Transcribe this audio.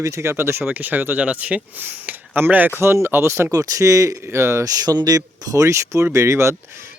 থেকে আপনাদের সবাইকে স্বাগত জানাচ্ছি। আমরা এখন অবস্থান করছি সন্দ্বীপ হরিশপুর বেড়িবাঁধ।